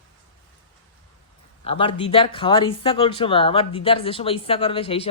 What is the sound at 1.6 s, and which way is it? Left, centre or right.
Speech, centre.